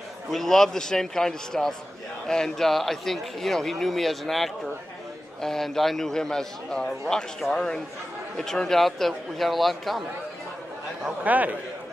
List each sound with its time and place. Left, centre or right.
0.3 s a man's voice: centre
11.2 s a man's voice: right